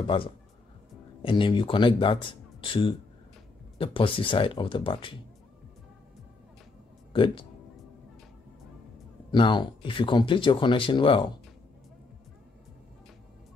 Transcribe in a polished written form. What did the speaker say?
Buzzer. And then you connect that to the positive side of the battery. Good. Now, if you complete your connection well,